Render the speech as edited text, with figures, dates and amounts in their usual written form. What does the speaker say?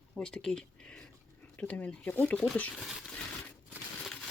Ось такий. Тут він якут, укутиш.